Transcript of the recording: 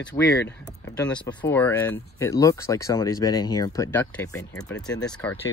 It's weird. I've done this before and it looks like somebody's been in here and put duct tape in here, but it's in this car too.